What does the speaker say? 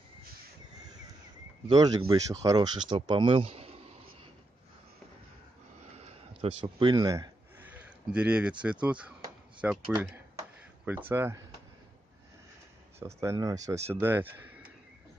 Дождик бы еще хороший, чтоб помыл. А то все пыльное. Деревья цветут, вся пыль, пыльца, все остальное все оседает.